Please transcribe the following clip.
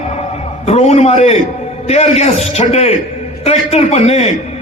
ڈرون مارے، ٹیئر گیس چھڈے، ٹریکٹر بھنے۔